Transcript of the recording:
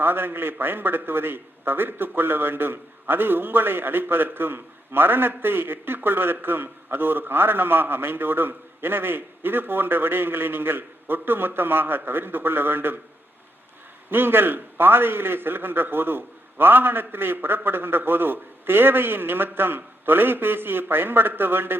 சாதனங்களை பயன்படுத்துவதை தவிர்த்து கொள்ள வேண்டும். அது உங்களை அழிப்பதற்கும் மரணத்தை எட்டிக்கொள்வதற்கும் அது ஒரு காரணமாக அமைந்துவிடும். எனவே இது போன்ற விடயங்களை நீங்கள் ஒட்டுமொத்தமாக தவிர்த்து கொள்ள வேண்டும். நீங்கள் பாதையிலே செல்கின்ற போது, வாகனத்திலே புறப்படுகின்ற போது தேவையின் நிமித்தம் தொலைபேசியை பயன்படுத்த வேண்டும்.